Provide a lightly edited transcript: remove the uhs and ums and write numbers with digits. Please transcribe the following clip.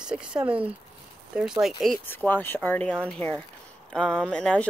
6, 7, there's like 8 squash already on here. And as